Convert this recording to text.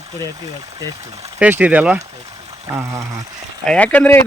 ಕುಡಿಯೋಕೆ ಇವಾಗ ಟೇಸ್ಟ್ ಇದೆ. ಟೇಸ್ಟ್ ಇದೆ ಅಲ್ವಾ? ಹಾಂ ಹಾಂ ಹಾಂ ಯಾಕಂದರೆ.